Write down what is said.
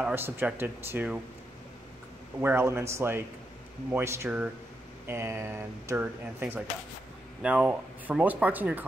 Are subjected to wear elements like moisture and dirt and things like that. Now, for most parts in your car,